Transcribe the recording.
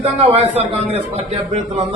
ఖచ్చితంగా వైఎస్ఆర్ కాంగ్రెస్ పార్టీ అభ్యర్థులందరూ.